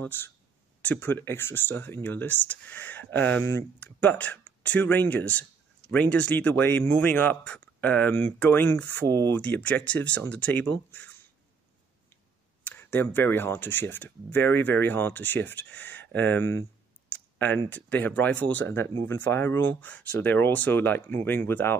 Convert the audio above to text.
To put extra stuff in your list. But two Rangers. Rangers lead the way, moving up, going for the objectives on the table. They're very hard to shift. Very, very hard to shift. And they have rifles and that move and fire rule. So they're also like moving without.